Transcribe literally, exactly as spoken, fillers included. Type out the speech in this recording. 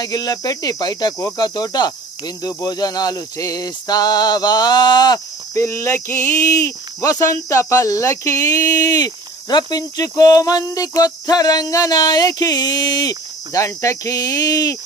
గిల్ల పెట్టి పైట కోక తోట విందు భోజనాలు చేస్తావా? పిల్లకి వసంత పల్లకి రప్పించుకోమంది కొత్త రంగనాయకి, జంటకి.